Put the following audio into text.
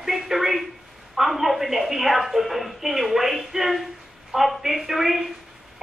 Victory. I'm hoping that we have a continuation of victory.